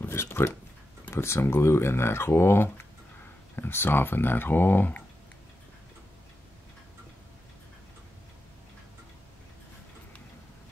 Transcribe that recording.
We'll just put some glue in that hole and soften that hole.